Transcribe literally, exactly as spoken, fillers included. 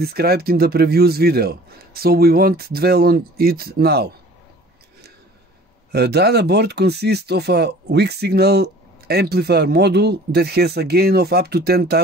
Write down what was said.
Described in the previous video, so we won't dwell on it now. Uh, the other board consists of a weak signal amplifier module that has a gain of up to ten thousand.